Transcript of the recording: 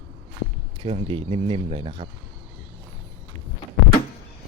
เครื่องดีนิ่มๆเลยนะครับ